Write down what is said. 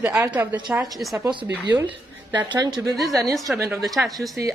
The altar of the church is supposed to be built. They're trying to build. This is an instrument of the church. You see.